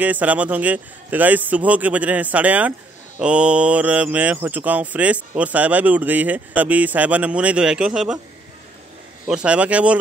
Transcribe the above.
सलामत होंगे। तो गाइस सुबह के बज रहे हैं 8:30 और मैं हो चुका हूँ फ्रेश और साहिबा भी उठ गई है। अभी साहिबा ने मुंह नहीं धोया, क्यों साहिबा? और साहिबा क्या बोल